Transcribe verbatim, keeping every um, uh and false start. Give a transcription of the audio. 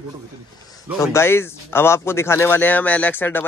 तो गाइज अब आपको दिखाने वाले हैं हम L X L double.